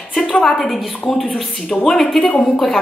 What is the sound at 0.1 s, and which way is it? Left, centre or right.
A woman's voice, centre.